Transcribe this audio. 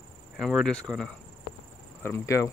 And we're just gonna let them go.